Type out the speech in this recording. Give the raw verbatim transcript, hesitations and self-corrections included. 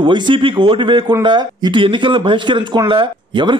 వైసీపీకి ఓటు వేయకుండా, ఇటు ఎన్నికలను బహిష్కరించకుండా ఎవరికి